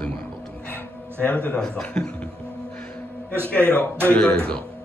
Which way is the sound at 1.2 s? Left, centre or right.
Left.